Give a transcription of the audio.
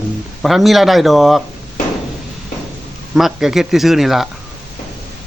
บ่ทันมีรายได้ดอก มักอยากเฮ็ดซื่อๆ นี่ล่ะ